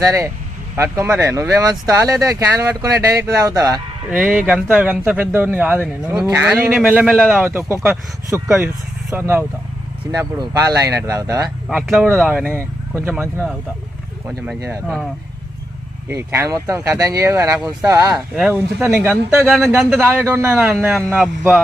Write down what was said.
సరే పట్టుకోమరే, నువ్వే వంచుతావా లేదా క్యాన్ పట్టుకునే డైరెక్ట్ తాగుతావా? ఏ గంత గంత పెద్ద కాదు నేను. నువ్వు నేను మెల్లమెల్ల తాగుతా, ఒక్కొక్క సుక్క తాగుతా. చిన్నప్పుడు పాలు తాగినట్టు తాగుతావా? అట్లా కూడా తాగనే, కొంచెం మంచిగా తాగుతా. కొంచెం మంచిగా తాగుతావా? ఈ క్యాన్ మొత్తం కథం చేయవా, నాకు ఉంచుతావా? ఏ ఉంచుతా, నీకు గంత గంత తాగేటోన్నా అన్న అబ్బా.